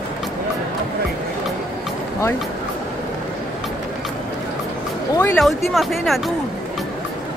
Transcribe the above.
Ay. Uy, la última cena, tú.